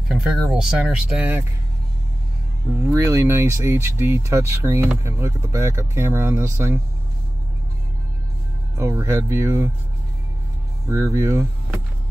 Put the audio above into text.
Configurable center stack. Really nice HD touchscreen, and look at the backup camera on this thing. Overhead view, rear view.